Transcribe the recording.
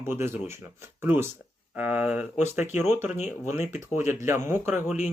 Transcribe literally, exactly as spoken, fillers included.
Буде зручно. Плюс ось такі роторні, вони підходять для мокрого гоління.